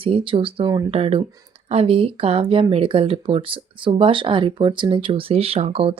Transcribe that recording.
చూస్తూ ఉంటాడు. అవి కావ్య మెడికల్ రిపోర్ట్స్. సుభాష్ ఆ రిపోర్ట్స్ని చూసి షాక్ అవుతాడు.